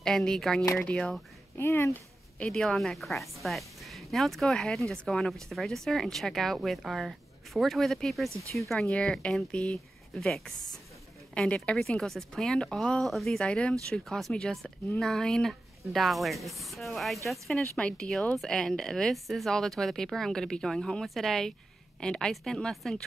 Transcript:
And the Garnier deal and a deal on that Crest. But now let's go ahead and just go on over to the register and check out with our 4 toilet papers, the 2 Garnier, and the Vicks. And if everything goes as planned, all of these items should cost me just $9. So I just finished my deals, and this is all the toilet paper I'm going to be going home with today. And I spent less than